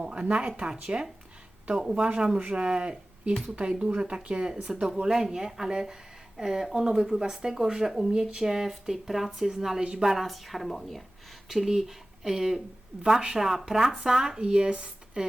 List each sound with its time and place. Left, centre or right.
0.0 s speech: right
1.7 s speech: centre
2.0 s speech: right
4.6 s speech: centre
8.1 s a woman's voice: centre
11.4 s speech: centre